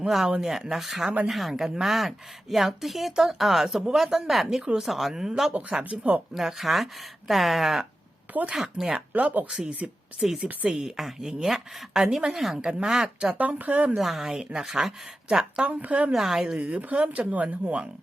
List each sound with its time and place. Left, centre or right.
0.3 s a woman's voice: centre
5.5 s speech: right
6.3 s a woman's voice: centre
9.1 s speech: right
9.5 s speech: right
10.2 s a woman's voice: centre
13.4 s speech: right
13.9 s a woman's voice: centre
15.5 s speech: right
16.1 s a woman's voice: centre
16.6 s speech: right